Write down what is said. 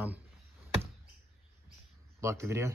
Like the video.